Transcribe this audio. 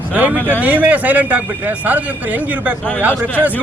ದಯವಿಟ್ಟು ನೀವೇ ಸೈಲೆಂಟ್ ಆಗ್ಬಿಟ್ರೆ ಸಾರ್ವಜನಿಕರು ಹೆಂಗಿರ್ಬೇಕು, ಯಾವ ರಕ್ಷಣೆ?